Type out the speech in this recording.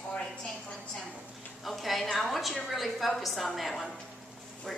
Or a tinkling cymbal. Okay, now I want you to really focus on that one. Where